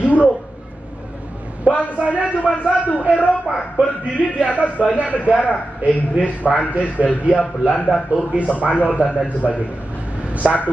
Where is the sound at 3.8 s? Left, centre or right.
Right.